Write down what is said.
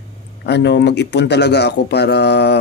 Ano, mag-ipon talaga ako para.